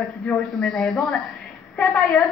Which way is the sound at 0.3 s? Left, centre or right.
Centre.